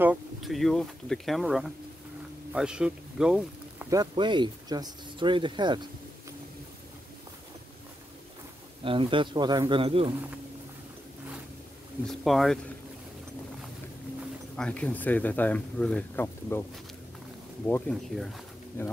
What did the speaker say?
Talk to you, to the camera, I should go that way, just straight ahead. And that's what I'm gonna do. Despite I can say that I'm really comfortable walking here.